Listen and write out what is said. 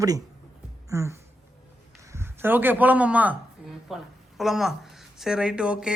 எப்படி? ம் சரி, ஓகே, போகலாமாம்மா? போகலாம். போகலாமா? சரி, ரைட்டு, ஓகே.